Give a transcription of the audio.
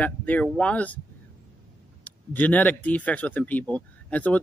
That there was genetic defects within people. And so